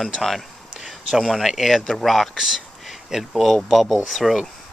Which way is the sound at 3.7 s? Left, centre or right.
Centre.